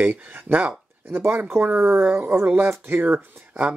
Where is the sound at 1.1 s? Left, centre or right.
Right.